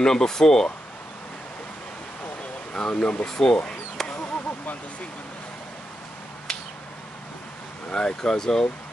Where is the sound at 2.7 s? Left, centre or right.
Left.